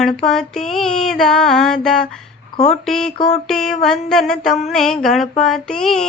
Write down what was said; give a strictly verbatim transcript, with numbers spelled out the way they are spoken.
ગણપતિ દાદા, કોટી કોટી વંદન તમને ગણપતિ.